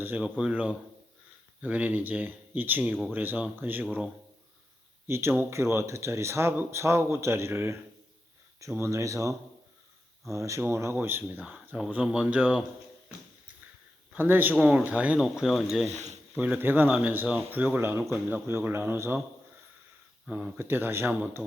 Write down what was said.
제가 보일러 여기는 이제 2층이고 그래서 건식으로 2.5kW짜리 459짜리를 주문을 해서 시공을 하고 있습니다. 자, 우선 먼저 판넬 시공을 다 해놓고요. 이제 보일러 배관하면서 구역을 나눌 겁니다. 구역을 나눠서 그때 다시 한번 또.